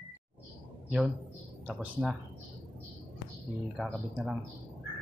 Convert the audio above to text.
Yun, tapos na. Ikakabit na lang.